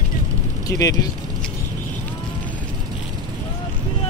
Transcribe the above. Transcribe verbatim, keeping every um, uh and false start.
Kirerir.